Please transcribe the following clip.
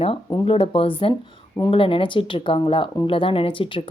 உங்களோட பர்சன் உங்களை நினச்சிட்ருக்காங்களா, உங்களை தான் நினச்சிட்ருக்காங்க.